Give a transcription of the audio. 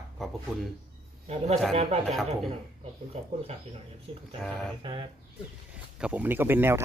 ขอบพระคุณ กราบนมัสการพระอาจารย์ครับพี่น้อง ขอบคุณ ขอบคุณครับพี่น้องเอฟซีทุกท่าน สวัสดีครับ ครับผม อันนี้ก็เป็นแนว